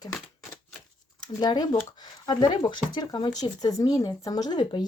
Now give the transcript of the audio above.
Для рибок, а для рибок шестірка мечів — це зміни, це можливі поїздки.